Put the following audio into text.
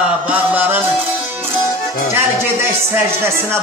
Bağların. Gəl gedək səcdəsinə.